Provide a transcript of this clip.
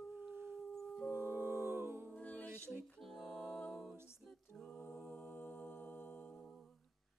Foolishly close the door.